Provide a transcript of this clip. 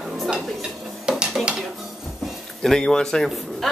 Stop, please. Thank you. Anything you want to say?